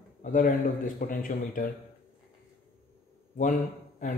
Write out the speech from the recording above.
Other end of this potentiometer, one end.